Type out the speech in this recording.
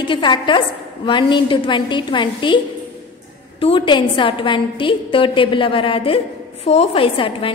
Factors 1 into 20 20, 2 tens are 20, third table வராது, 4 5 are 20.